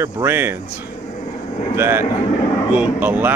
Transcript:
Brands that will allow.